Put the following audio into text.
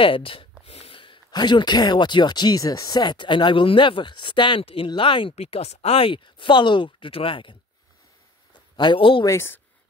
I don't care what your Jesus said, and I will never stand in line because I follow the dragon. I always